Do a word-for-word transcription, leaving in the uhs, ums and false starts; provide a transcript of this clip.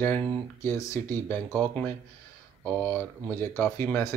Land के city Bangkok में, और मुझे काफ़ी मैसेज।